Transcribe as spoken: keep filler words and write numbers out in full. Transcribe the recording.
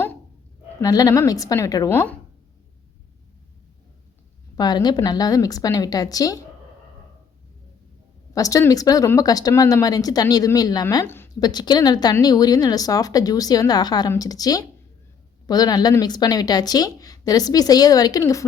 நல்லா நம்ம மிக்ஸ் பண்ணி விட்டுடுவோம். பாருங்கள், இப்போ நல்லா வந்து மிக்ஸ் பண்ணி விட்டாச்சு. ஃபஸ்ட்டு வந்து மிக்ஸ் பண்ணது ரொம்ப கஷ்டமாக இருந்த மாதிரி இருந்துச்சு, தண்ணி எதுவுமே இல்லாமல். இப்போ சிக்கனில் நல்லா தண்ணி ஊறி வந்து நல்லா சாஃப்டாக ஜூஸியாக வந்து ஆக ஆரம்பிச்சிருச்சு. இப்போதும் நல்லா வந்து மிக்ஸ் பண்ணி விட்டாச்சு. இந்த ரெசிபி செய்யாத வரைக்கும் நீங்கள்.